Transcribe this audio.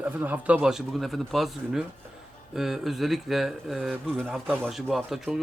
Efendim hafta başı bugün efendim pazar günü özellikle bugün hafta başı bu hafta çok.